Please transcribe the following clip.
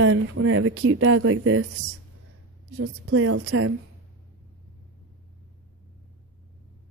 When I have a cute dog like this. He just wants to play all the time.